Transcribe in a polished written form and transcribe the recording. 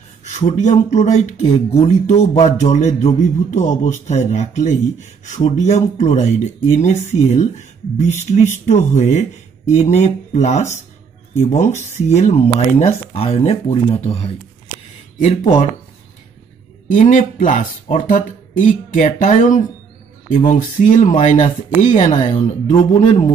Sodium ক্লোরাইডকে গলিত বা জলে দ্রবীভূত অবস্থায় রাখলেই sodium chloride NaCl বিশ্লিষ্ট হয়ে Na+ এবং Cl- আয়নে পরিণত হয়। এরপর Na+ অর্থাৎ এই ক্যাটায়ন এবং Cl- এই অ্যানায়ন দ্রবণের।